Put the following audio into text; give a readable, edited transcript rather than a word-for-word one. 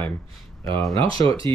And I'll show it to you.